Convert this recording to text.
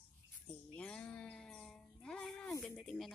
Ayan. Ah, ang ganda tingnan.